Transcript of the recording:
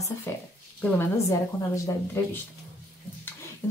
Fera. Pelo menos era quando elas deram entrevista.